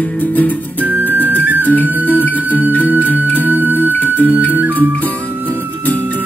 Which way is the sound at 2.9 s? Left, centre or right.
Left.